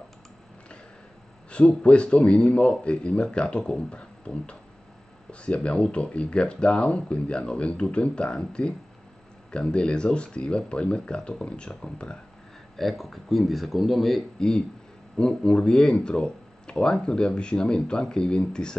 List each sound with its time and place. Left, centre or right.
1.5 s speech: left
12.7 s speech: centre
15.1 s speech: centre